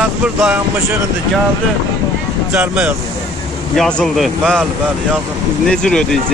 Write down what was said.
Məcbur dayanmışıq, indi gəldi, cərimə yazıldı. Yazıldı. Bəli, bəli, yazıldı. Necə ödəyəcəksiniz?